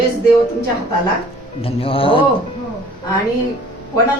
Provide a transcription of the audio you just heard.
देव तुमच्या हाताला. धन्यवाद. हो, आणि कोणाला.